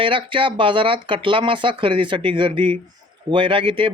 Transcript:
वैरागच्या बाजारात कटला मासा खरेदीसाठी गर्दी. वैराग येथे.